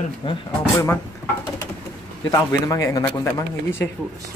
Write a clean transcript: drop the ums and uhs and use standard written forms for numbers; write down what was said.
Hah, apa emang? Kita ambil emang ya ngena kontak mang iki sih, Bu.